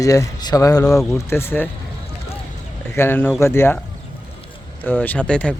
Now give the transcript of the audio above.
যে সবাই হলো ঘুরতেছে এখানে নৌকা দিয়া, তো সাথেই থাক।